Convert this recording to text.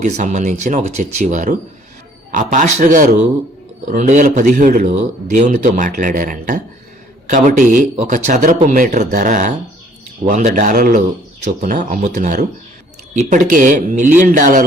సంబంధించిన ఒక చర్చి వారు. ఆ పాస్టర్ గారు 2017లో దేవునితో మాట్లాడారంట. కాబట్టి ఒక చదరపు మీటర్ ధర $100 చొప్పున అమ్ముతున్నారు. ఇప్పటికే $1 మిలియన్.